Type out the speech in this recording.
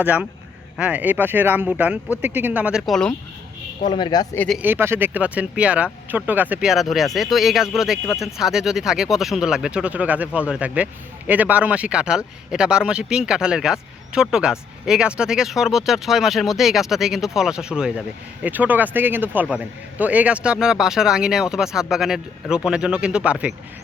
জাম, হ্যাঁ, এই পাশে রামবুটান, প্রত্যেকটি কিন্তু আমাদের কলমের গাছ। এই যে এই পাশে দেখতে পাচ্ছেন পেয়ারা, ছোট্ট গাছে পেয়ারা ধরে আছে। তো এই গাছগুলো দেখতে পাচ্ছেন ছাদে যদি থাকে কত সুন্দর লাগবে, ছোট ছোট গাছে ফল ধরে থাকবে। এই যে 12 মাসি কাঁঠাল, এটা 12 মাসি পিঙ্ক কাঁঠালের গাছ, ছোট্ট গাছ। এই গাছটা থেকে সর্বোচ্চ 6 মাসের মধ্যে এই গাছটা থেকে কিন্তু ফল আসা শুরু হয়ে যাবে। এই ছোট গাছ থেকে কিন্তু ফল পাবেন। তো এই গাছটা আপনারা বাসার আঙিনায় অথবা ছাদ বাগানের রোপণের জন্য কিন্তু পারফেক্ট।